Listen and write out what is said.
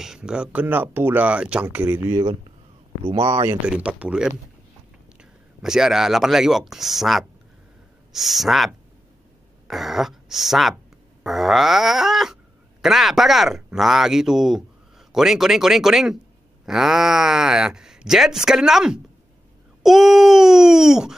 Nggak kena pula cangkir itu ya kan. Lumayan tadi 40 M. Masih ada 8 lagi, wok. Sap. Sap. Ah, sap. Ah. Kena pagar. Nah, gitu. Kuning, kuning, kuning, kuning. Ah, jet sekali 6.